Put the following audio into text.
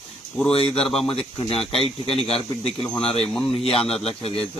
पूर्व विदर्भामध्ये काही ठिकाणी गारपीट देखील होणार आहे, म्हणून ही अंदाज लक्षात घ्यायचं.